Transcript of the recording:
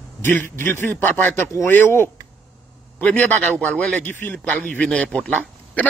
Guy Philippe pral parèt tankou yon ewo. Premye bagay ou pral wè, lè Guy Philippe pral rive nan èpòt la.